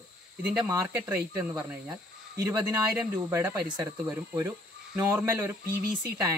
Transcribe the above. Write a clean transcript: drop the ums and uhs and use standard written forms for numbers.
ഇതിന്റെ market rate എന്ന് പറഞ്ഞു കഴിഞ്ഞാൽ 20,000 രൂപയുടെ പരിസരത്ത് വരും ഒരു നോർമൽ ഒരു PVC tank.